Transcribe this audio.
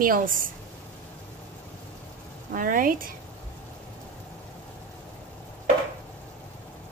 Meals. Alright.